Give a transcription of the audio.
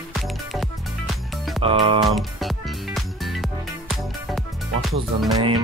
What was the name?